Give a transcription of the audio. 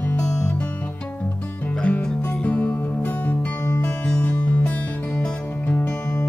Back to D.